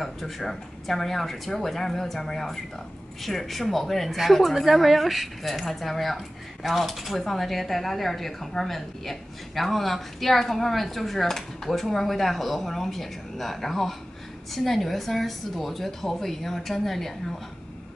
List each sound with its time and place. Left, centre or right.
0.0 s speech: centre